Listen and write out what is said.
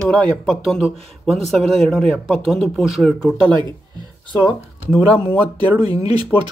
171, 1271 ಪೋಸ್ಟ್ಗಳು ಟೋಟಲ್ ಆಗಿ. So 132 English post.